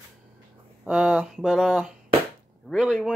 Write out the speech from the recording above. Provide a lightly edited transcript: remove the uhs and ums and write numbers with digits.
But really went.